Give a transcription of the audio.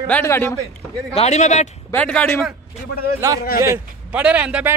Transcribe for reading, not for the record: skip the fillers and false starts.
बैठ गाड़ी में, गाड़ी में बैठ, बैठ गाड़ी में। ला, ये पड़े रहने दे, बैठ।